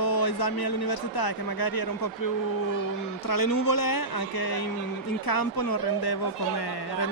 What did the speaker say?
Esami all'università e che magari ero un po' più tra le nuvole, anche in campo non rendevo come